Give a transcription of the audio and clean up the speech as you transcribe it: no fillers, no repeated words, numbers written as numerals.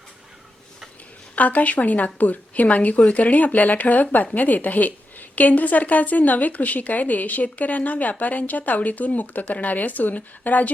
आकाशवाणी नागपूर. हेमांगी कुलकर्णी आपल्याला ठळक बातम्या देत आहे. केंद्र सरकारचे नवे कृषी कायदे शेतकऱ्यांना व्यापाऱ्यांच्या तावडीतून मुक्त करणारे असून राज्य.